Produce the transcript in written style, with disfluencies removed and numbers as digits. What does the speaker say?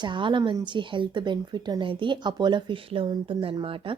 చాలా మంచి health benefit అనేది అపోలో ఫిష్లో ఉంటుందన్నమాట.